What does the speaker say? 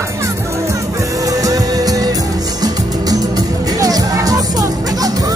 Pegou fogo, pegou fogo.